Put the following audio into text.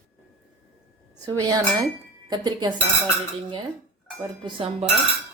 சுவையான கத்திரிக்காய் சாம்பார் ரெடிங்க. பருப்பு சாம்பார்.